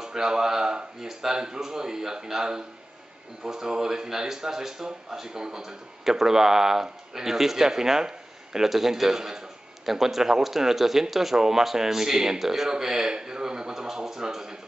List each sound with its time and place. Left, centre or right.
0.0 s speech: centre